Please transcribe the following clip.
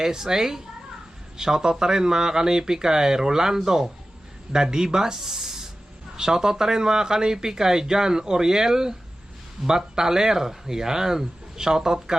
KSA. Shoutout na rin mga kanipi kay Rolando Dadibas. Shoutout na rin mga kanipi kay John Oriel Bataler. Yan. Shoutout.